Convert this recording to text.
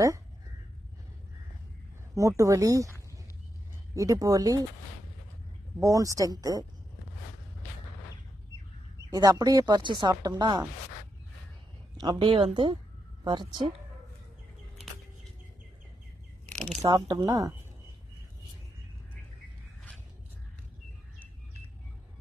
மூட்டு வலி, இடுப்பு வலி, போன் ஸ்ட்ரென்த்து. இது அப்படியே பறித்து சாப்பிட்டோம்னா, அப்படியே வந்து பறித்து அப்படி சாப்பிட்டோம்னா.